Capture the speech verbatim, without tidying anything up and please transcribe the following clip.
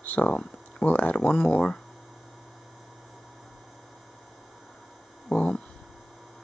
So we'll add one more. Well,